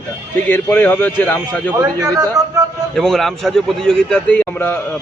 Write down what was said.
ঠিক এরপরেই হবে হচ্ছে রামসাজো প্রতিযোগিতা এবং রামসাজো প্রতিযোগিতাতেই আমরা